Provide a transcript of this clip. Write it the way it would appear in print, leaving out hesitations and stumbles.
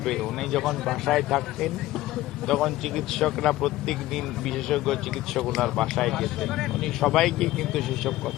উনি যখন বাসায় থাকতেন তখন চিকিৎসকরা প্রত্যেক দিন বিশেষজ্ঞ চিকিৎসক ওনার বাসায় যেতেন, উনি সবাইকে কিন্তু সেসব কথা।